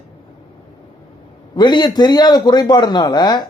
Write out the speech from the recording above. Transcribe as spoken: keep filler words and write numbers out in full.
வெளியே தெரியாத குறைபாடுனால.